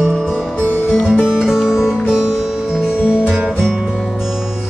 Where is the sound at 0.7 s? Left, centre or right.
Left.